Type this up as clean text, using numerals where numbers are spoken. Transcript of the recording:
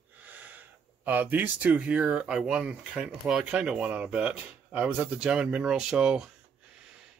These two here, I won, I kind of won on a bet. I was at the Gem and Mineral Show.